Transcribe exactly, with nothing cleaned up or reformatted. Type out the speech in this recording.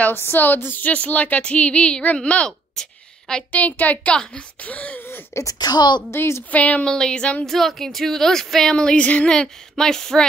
So it's just like a T V remote. I think I got it. It's called these families. I'm talking to those families and then my friend.